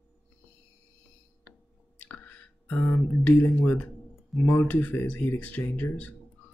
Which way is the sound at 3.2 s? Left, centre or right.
Centre.